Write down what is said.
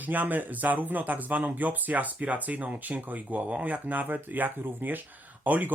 Wyróżniamy zarówno tak zwaną biopsję aspiracyjną cienkoigłową, jak również